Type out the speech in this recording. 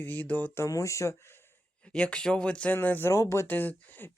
Відео, тому що якщо ви це не зробите,